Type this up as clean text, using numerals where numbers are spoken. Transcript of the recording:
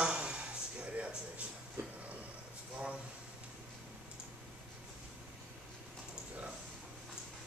Let's go down to it's gone. Close that up.